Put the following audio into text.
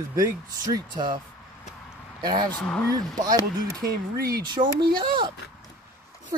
Big street tough, and I have some weird Bible dude that can't even read show me up.